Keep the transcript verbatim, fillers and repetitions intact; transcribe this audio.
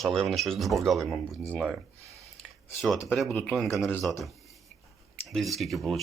Але вони щось додавали, мабуть, не знаю. Все, тепер я буду тоненько нарізати. Дивіться, скільки вийшло.